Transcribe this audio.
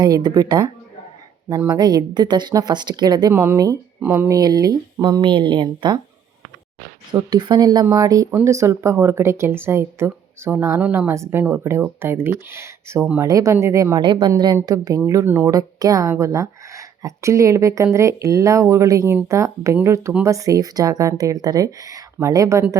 ಎದ್ಬಿಟ್ಟ. ನನ್ನ ಮಗ ಎದ್ದ ತಕ್ಷಣ ಫಸ್ಟ್ ಕೇಳೋದೆ ಮಮ್ಮಿ, ಮಮ್ಮಿ ಎಲ್ಲಿ, ಮಮ್ಮಿ ಎಲ್ಲಿ ಅಂತ. ಸೊ ಟಿಫನ್ ಎಲ್ಲ ಮಾಡಿ ಒಂದು ಸ್ವಲ್ಪ ಹೊರಗಡೆ ಕೆಲಸ ಇತ್ತು. ಸೊ ನಾನು ನಮ್ಮ ಹಸ್ಬೆಂಡ್ ಹೊರಗಡೆ ಹೋಗ್ತಾಯಿದ್ವಿ. ಸೊ ಮಳೆ ಬಂದಿದೆ. ಮಳೆ ಬಂದರೆ ಅಂತೂ ಬೆಂಗಳೂರು ನೋಡೋಕ್ಕೆ ಆಗೋಲ್ಲ. ಆ್ಯಕ್ಚುಲಿ ಹೇಳ್ಬೇಕಂದ್ರೆ ಎಲ್ಲ ಊರುಗಳಿಗಿಂತ ಬೆಂಗಳೂರು ತುಂಬ ಸೇಫ್ ಜಾಗ ಅಂತ ಹೇಳ್ತಾರೆ. ಮಳೆ ಬಂತ.